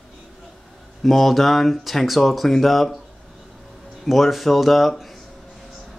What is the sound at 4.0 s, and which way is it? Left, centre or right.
Speech, centre.